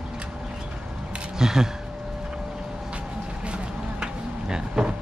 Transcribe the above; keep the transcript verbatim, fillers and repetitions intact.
Dạ.